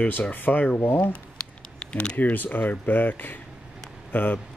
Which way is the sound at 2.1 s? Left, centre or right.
Left.